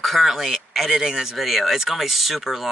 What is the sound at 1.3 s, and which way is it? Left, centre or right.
Speech, centre.